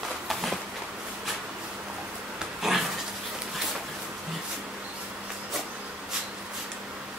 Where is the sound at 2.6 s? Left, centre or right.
Centre.